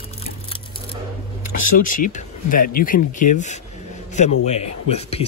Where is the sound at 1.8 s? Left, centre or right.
Left.